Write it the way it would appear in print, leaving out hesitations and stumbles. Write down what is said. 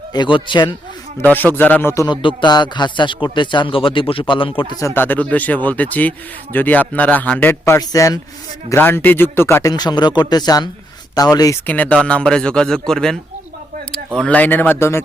এগোচ্ছেন। দর্শক, যারা নতুন উদ্যোক্তা ঘাস চাষ করতে চান, গবাদি পশু পালন করতে চান, তাদের উদ্দেশ্যে বলতেছি, যদি আপনারা 100% গ্যারান্টিযুক্ত কাটিং সংগ্রহ করতে চান তাহলে স্ক্রিনে দেওয়া নাম্বারে যোগাযোগ করবেন। অনলাইনের মাধ্যমে।